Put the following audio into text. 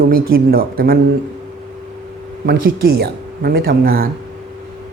มีกินดอก แต่มันขี้เกียจมันไม่ทำงาน